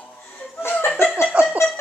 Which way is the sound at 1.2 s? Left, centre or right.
Centre.